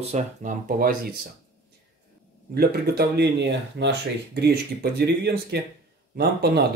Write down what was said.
Нам повозиться. Для приготовления нашей гречки по-деревенски нам понадобится.